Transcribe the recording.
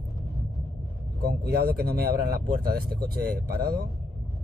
Con cuidado que no me abran la puerta de este coche parado.